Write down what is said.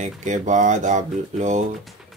के बाद आप लोग।